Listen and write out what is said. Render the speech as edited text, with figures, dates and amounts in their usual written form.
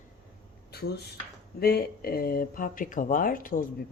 Tuz ve paprika var, toz biber.